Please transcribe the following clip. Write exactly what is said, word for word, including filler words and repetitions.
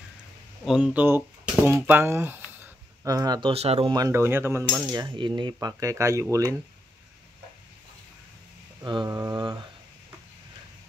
Untuk tumpang eh, atau sarung mandaunya teman-teman ya, ini pakai kayu ulin. Eh,